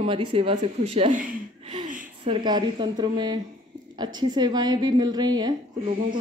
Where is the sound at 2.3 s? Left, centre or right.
Centre.